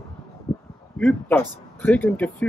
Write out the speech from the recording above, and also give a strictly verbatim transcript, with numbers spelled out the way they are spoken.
Übt das, kriegt ein Gefühl.